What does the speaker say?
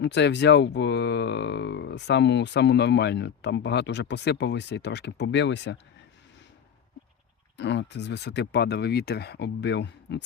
Ну, це я взяв саму нормальну. Там багато вже посипалося і трошки побилося. От, з висоти падали, вітер оббив. Ну,